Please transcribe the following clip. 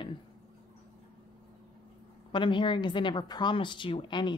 What I'm hearing is they never promised you anything.